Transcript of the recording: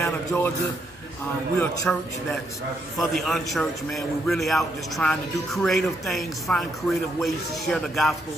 Georgia. We're a church that's for the unchurched, man. We're really out just trying to do creative things, find creative ways to share the gospel.